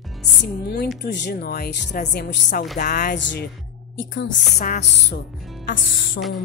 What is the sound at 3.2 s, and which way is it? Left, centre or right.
Speech, left.